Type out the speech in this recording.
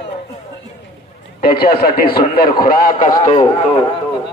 त्याच्यासाठी सुंदर खुराक असतो.